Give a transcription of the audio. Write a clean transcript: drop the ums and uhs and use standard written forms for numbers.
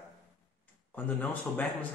Quando não soubermos